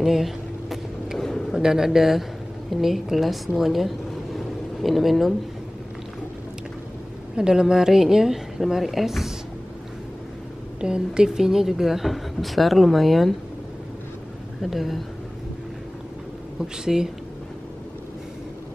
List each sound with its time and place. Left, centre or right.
0.0 s vehicle: centre
1.5 s a woman's voice: centre
7.3 s a woman's voice: centre
10.8 s a woman's voice: centre
14.6 s speech: centre
16.6 s a woman's voice: centre